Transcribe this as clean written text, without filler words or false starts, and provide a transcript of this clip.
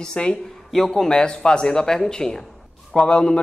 de 100 e eu começo fazendo a perguntinha. Qual é o número